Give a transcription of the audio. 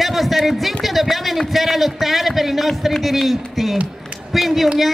Dobbiamo stare zitti o dobbiamo iniziare a lottare per i nostri diritti. Quindi uniamoci.